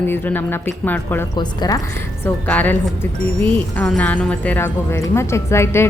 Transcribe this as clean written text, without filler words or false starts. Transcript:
ಬಂದಿದ್ರು ನಮ್ಮನ್ನ ಪಿಕ್ ಮಾಡ್ಕೊಳ್ಳೋಕ್ಕೋಸ್ಕರ. ಸೊ ಕಾರಲ್ಲಿ ಹೋಗ್ತಿದ್ದೀವಿ. ನಾನು ಮತ್ತು ರಾಘು very much excited.